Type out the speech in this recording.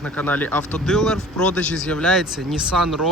На каналі Автодилер в продажі з'являється Nissan.